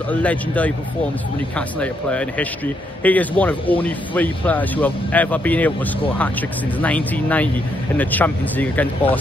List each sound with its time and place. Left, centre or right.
0.2 s speech: centre
1.8 s speech: centre
6.8 s speech: centre